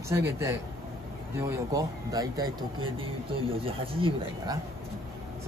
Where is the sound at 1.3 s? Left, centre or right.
Centre.